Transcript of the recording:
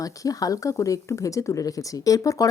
মাখিয়ে হালকা করে একটু ভেজে তুলে রেখেছি। এরপর।